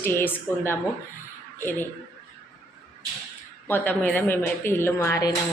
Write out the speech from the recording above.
చేసుకుందాము. ఇది మొత్తం మీద మేమైతే ఇల్లు మారినాము.